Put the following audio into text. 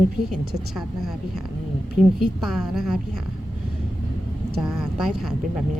พี่เห็นชัดๆนะคะพี่ขานี่พิมพ์ขี้ตานะคะพี่ขา จ้าใต้ฐานเป็นแบบนี้